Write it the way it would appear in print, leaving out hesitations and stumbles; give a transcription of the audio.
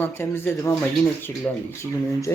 Temizledim ama yine kirlendi 2 gün önce.